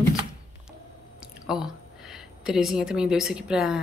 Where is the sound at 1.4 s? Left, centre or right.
Centre.